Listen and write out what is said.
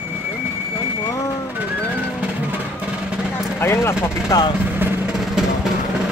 Ahí vienen las papitas.